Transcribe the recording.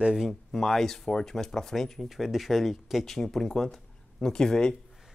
Deve vir mais forte mais para frente. A gente vai deixar ele quietinho por enquanto, no que veio.